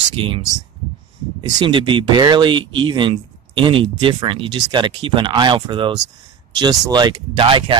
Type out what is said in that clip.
Schemes. They seem to be barely even any different. You just got to keep an eye out for those, just like Diecast.